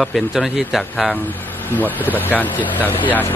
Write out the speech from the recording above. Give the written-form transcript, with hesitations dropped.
ก็เป็นเจ้าหน้าที่จากทางหมวดปฏิบัติการจิตวิทยา